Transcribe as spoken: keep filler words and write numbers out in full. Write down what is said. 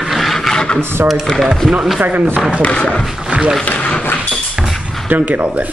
And sorry for that. You know, in fact, I'm just gonna pull this out. You guys don't get all that.